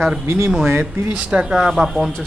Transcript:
বিনিময়ে 30 টাকা বা 50।